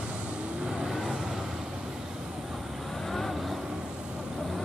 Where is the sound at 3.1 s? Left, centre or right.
Centre.